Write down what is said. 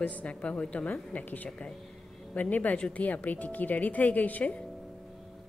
નાખવા હોય તો આમાં નાખી શકાય. બંને બાજુથી આપણી ટીકી રેડી થઈ ગઈ છે.